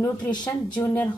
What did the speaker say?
Nutrition junior.